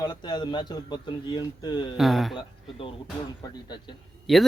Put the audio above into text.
வளர்த்து அது மேய்ச்சலுக்கு 15 ஏன்ட்டு இந்த ஒரு குட்டியோட நிப்பாட்டிக்கிட்டாச்சு. எது?